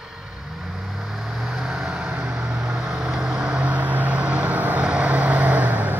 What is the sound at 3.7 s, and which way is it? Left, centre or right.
Vehicle, right.